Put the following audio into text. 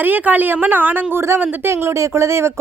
அரியகாளியம்மன் ஆனங்கூர் தான் வந்துட்டு எங்களுடைய குலதெய்வ.